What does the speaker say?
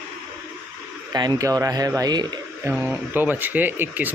Time क्या हो रहा है भाई, 2:21।